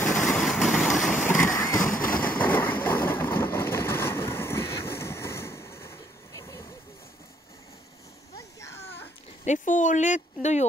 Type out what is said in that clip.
Det är farligt, du.